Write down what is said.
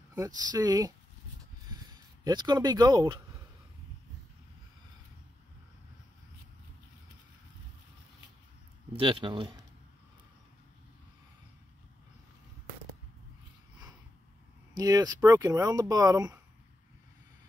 Let's see. It's going to be gold. Definitely. Yeah, it's broken around the bottom.